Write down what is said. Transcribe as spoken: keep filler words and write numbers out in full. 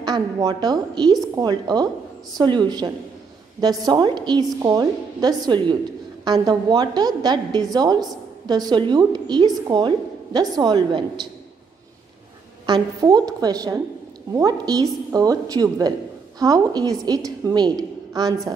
And water is called a solution. The salt is called the solute and the water that dissolves the solute is called the solvent. And fourth question, what is a tube well? How is it made? Answer.